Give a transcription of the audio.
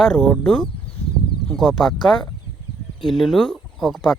Road, ఇంకో పక్క ఇల్లులు, ఒక పక్క.